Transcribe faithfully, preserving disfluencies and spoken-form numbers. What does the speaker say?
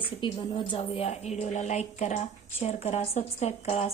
Recipe बनवत जाऊया. व्हिडिओला लाईक करा, शेअर करा, सबस्क्राईब करा.